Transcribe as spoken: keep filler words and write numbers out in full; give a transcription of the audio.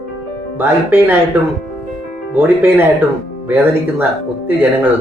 Back പെയിനായിട്ടും body പെയിനായിട്ടും വേദനിക്കുന്ന ഒത്തിരി ജനങ്ങൾ.